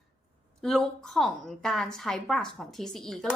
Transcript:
ลุคของการใช้ brush ของ 3CE ก็